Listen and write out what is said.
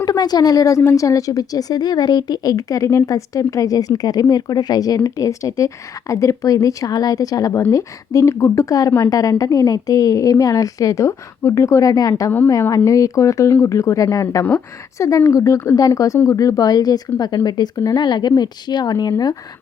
To my channel. ఈరోజు మన channel చూపించేసేది variety egg curry. నేను first time try చేసిన కర్రీ, మీరు కూడా ట్రై చేయండి. టేస్ట్ అయితే అదిరిపోయింది, చాలా అయితే చాలా బాగుంది. దీన్ని గుడ్డు కారం అంటారంట, నేనైతే ఏమీ అనట్లేదు, గుడ్లు కూర అనే అంటాము మేము. అన్ని కూరలను గుడ్లు కూర అనే అంటాము. సో దానికోసం గుడ్లు బాయిల్ చేసుకుని పక్కన పెట్టేసుకున్నాను. అలాగే మిర్చి, ఆనియన్,